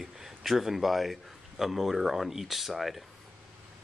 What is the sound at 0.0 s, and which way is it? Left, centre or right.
A man's voice, centre.